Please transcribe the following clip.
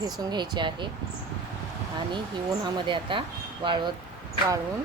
घिसून घ्यायची आहे आणि ही उन्हामध्ये आता वाळवून.